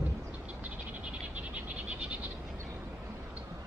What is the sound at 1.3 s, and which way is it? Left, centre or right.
Frog, centre.